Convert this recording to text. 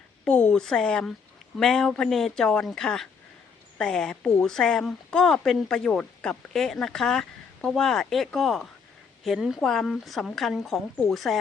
ปู่แซม แมวพเนจรค่ะ แต่ปู่แซมก็เป็นประโยชน์กับเอ๊ะนะคะ เพราะว่าเอ๊ะก็ เห็นความสำคัญของปู่แซ